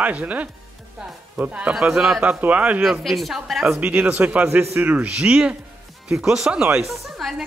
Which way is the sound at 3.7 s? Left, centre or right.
Right.